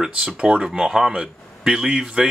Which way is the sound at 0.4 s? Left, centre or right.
Centre.